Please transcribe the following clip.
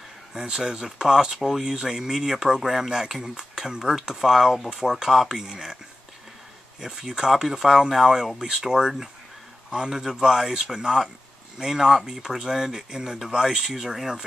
And it says, if possible, use a media program that can convert the file before copying it. If you copy the file now, it will be stored on the device, but may not be presented in the device user interface.